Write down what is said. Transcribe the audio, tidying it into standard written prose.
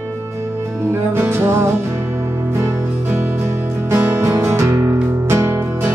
Never talk.